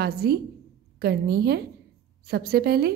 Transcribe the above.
करनी है। सबसे पहले।